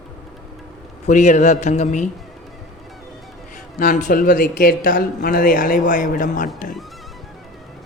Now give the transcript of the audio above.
புரிகிறதா தங்கமே? நான் சொல்வதை கேட்டால் மனதை அலைபாய விட மாட்டாய்.